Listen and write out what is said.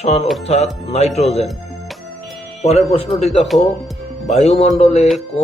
অর্থাৎ নাইট্রোজেন। পরের প্রশ্নটি দেখো, বায়ুমণ্ডলে কোন